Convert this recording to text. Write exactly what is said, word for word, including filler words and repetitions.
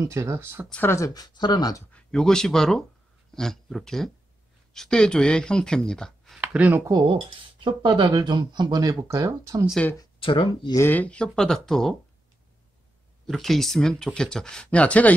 형태가 싹 사라져, 살아나죠. 요것이 바로 예, 이렇게 수대조의 형태입니다. 그래 놓고 혓바닥을 좀 한번 해볼까요? 참새처럼 얘 혓바닥도 이렇게 있으면 좋겠죠. 야, 제가.